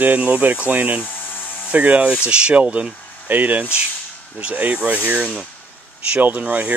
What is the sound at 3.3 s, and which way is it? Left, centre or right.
Speech, right.